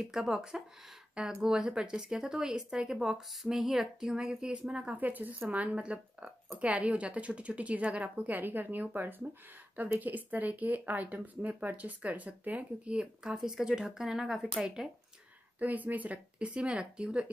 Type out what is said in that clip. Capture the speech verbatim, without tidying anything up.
का बॉक्स है, गोवा से परचेस किया था। तो इस तरह के बॉक्स में ही रखती हूँ मैं, क्योंकि इसमें ना काफ़ी अच्छे से सामान मतलब कैरी हो जाता है। छोटी छोटी चीज़ें अगर आपको कैरी करनी हो पर्स में तो आप देखिए इस तरह के आइटम्स में परचेस कर सकते हैं, क्योंकि काफ़ी इसका जो ढक्कन है ना काफ़ी टाइट है, तो इसमें इस रख इसी में रखती हूँ। तो।